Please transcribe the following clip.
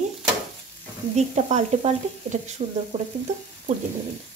দিকটা পাল্টে পাল্টে এটাকে সুন্দর করে কিন্তু পুড়িয়ে নেবেন।